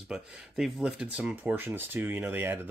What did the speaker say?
But they've lifted some portions too. You know, they added